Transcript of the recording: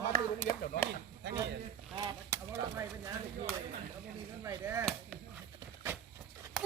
มาดูโรงเรียนเดี๋ยวเนาะ ทั้งนี้ เอามาไว้เป็นหยัง เอาบ่มีเงินไว้เด้อ